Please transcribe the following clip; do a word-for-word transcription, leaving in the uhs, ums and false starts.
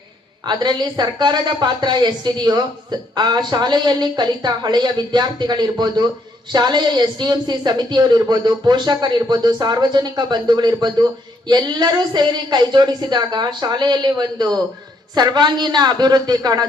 ಅದರಲ್ಲಿ ಸರ್ಕಾರದ ಪಾತ್ರ ಎಷ್ಟಿದೆಯೋ, ಸ- ಆ ಶಾಲೆಯಲ್ಲಿ ಕಲಿತ ಹಳೆಯ ವಿದ್ಯಾರ್ಥಿಗಳಿರ್ಬೋದು, ಶಾಲೆಯ S D M C ಸಮಿತಿಯವರು ಇರ್ಬೋದು, ಪೋಷಕರಿರ್ಬೋದು, ಸಾರ್ವಜನಿಕ ಬಂಧುಗಳಿರ್ಬೋದು, ಎಲ್ಲರೂ ಸೇರಿ ಕೈಜೋಡಿಸಿದಾಗ ಶಾಲೆಯಲ್ಲಿ ಒಂದು ಸರ್ವಾಂಗೀಣ ಅಭಿವೃದ್ಧಿ ಕಾಣೋದು.